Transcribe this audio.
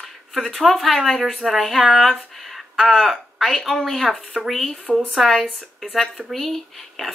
For the 12 highlighters that I have, I only have 3 full-size, is that 3? Yeah,